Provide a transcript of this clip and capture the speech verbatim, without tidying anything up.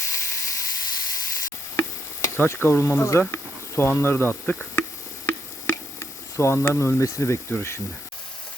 Saç kavurmamıza soğanları da attık. Soğanların ölmesini bekliyoruz şimdi.